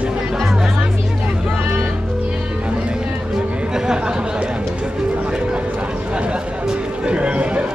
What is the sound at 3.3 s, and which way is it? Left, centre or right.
Chatter, centre.